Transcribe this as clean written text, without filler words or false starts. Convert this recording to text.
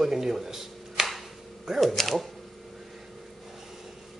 We can do with this. There we go.